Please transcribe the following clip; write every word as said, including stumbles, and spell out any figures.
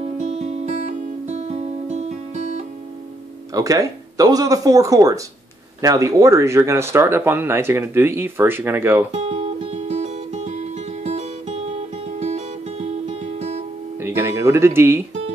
Okay? Those are the four chords. Now the order is you're gonna start up on the ninth, you're gonna do the E first, you're gonna go, then you're gonna go to the D,